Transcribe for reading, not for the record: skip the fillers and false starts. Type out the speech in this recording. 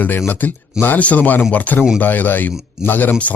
എണ്ണത്തിൽ 4% വർധനവുണ്ടായതായും നഗരം.